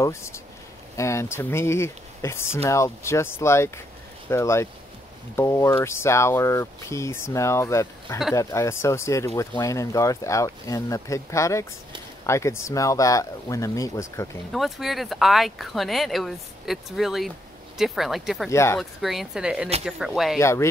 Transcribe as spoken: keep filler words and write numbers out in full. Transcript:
Roast, and to me it smelled just like the like boar sour pea smell that that I associated with Wayne and Garth out in the pig paddocks. I could smell that when the meat was cooking. And what's weird is I couldn't. It was, it's really different, like different Yeah. people experiencing it in a different way. Yeah.